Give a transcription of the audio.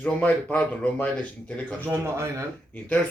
Roma ile, pardon, Roma ile Inter'i karıştırdım. Roma aynen. Inter.